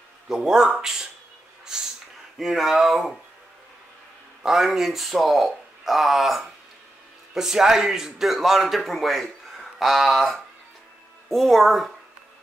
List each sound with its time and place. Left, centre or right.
0.3 s speech: centre
1.7 s snort: centre
2.3 s a man's voice: centre
4.4 s a man's voice: centre